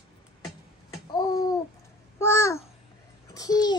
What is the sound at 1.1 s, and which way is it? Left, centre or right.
Babbling, centre.